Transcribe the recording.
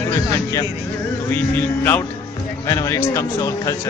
Represent किया, तो we feel proud whenever it's comes to our culture.